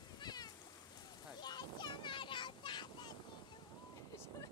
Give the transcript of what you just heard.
Hai. E cea mai rău tată din lume.